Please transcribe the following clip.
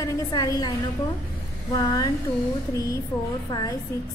करेंगे सारी लाइनों को 1 2 3 4 5 6।